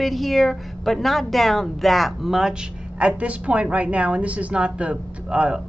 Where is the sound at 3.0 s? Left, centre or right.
Right.